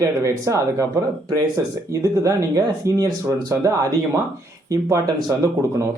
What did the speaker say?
Weights, அதுக்கப்புறம் braces. இதுக்கு தான் நீங்கள் சீனியர் ஸ்டூடெண்ட்ஸ் வந்து அதிகமாக இம்பார்ட்டன்ஸ் வந்து கொடுக்கணும்.